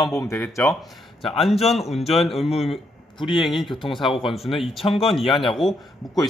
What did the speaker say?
보면 되겠죠. 자, 안전운전 의무 불이행인 교통사고 건수는 2,000건 이하냐고 묻고.